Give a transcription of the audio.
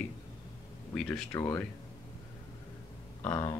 We destroy.